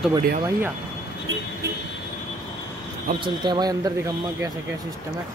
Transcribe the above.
तो बढ़िया भैया। अब चलते हैं भाई अंदर, दिखाऊंगा कैसे क्या सिस्टम है।